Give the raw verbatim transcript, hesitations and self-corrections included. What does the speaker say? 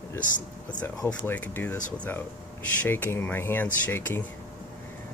Just without, hopefully I can do this without shaking, my hands shaking.